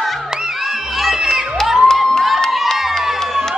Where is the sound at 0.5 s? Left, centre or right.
Centre.